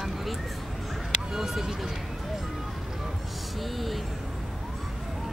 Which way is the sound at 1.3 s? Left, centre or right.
Centre.